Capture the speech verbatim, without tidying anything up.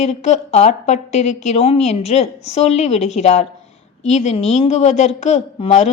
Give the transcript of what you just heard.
ஆட்பட்டிருக்கிறோம் என்று சொல்லிவிடுகிறார். இது நீங்குவதற்கு மருந்து.